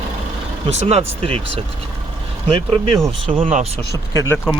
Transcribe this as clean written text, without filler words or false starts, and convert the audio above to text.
Ну, 17 рік все-таки. Ну і пробігу всього-навсього. Що таке для команди?